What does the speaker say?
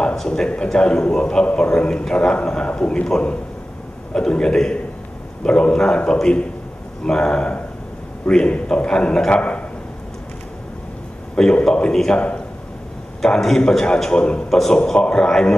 สมเด็จพระเจ้าอยู่หัวพระปรมินทรมหาภูมิพล อดุลยเดชบรมนาถบพิตรมา เรียนต่อท่านนะครับ ประโยคต่อไปนี้ครับ การที่ประชาชนประสบเคราะห์ร้ายเมื่อ